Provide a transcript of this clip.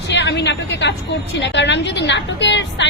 আমি নাটকে কাজ করছি না, কারণ আমি যদি নাটকের